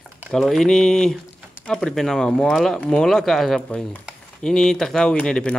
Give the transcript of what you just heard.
Kalau ini apa depe nama? Mola, mola ka apa ini? Ini tak tahu ini depe nama.